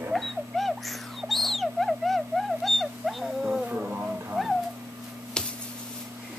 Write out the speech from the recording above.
Not for a long time.